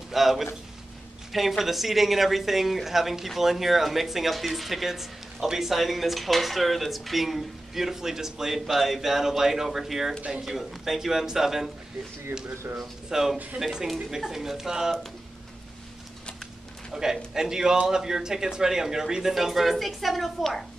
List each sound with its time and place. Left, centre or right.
0.1 s a man's voice: centre
1.6 s speech: centre
12.3 s speech: right
12.7 s speech: centre
16.9 s speech: centre